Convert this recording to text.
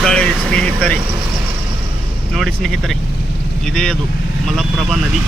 ಸ್ನೇಹಿತರೆ, ನೋಡಿ ಸ್ನೇಹಿತರೆ, ಇದೇ ಅದು ಮಲಪ್ರಭಾ ನದಿ.